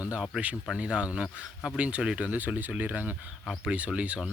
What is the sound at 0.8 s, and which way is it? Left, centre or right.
Speech, centre.